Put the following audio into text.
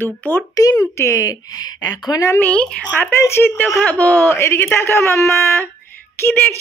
দুপুর 3টে। এখন আমি আপেল সিদ্ধ খাবো। এদিকে তাকা মাম্মা, কি দেখছো?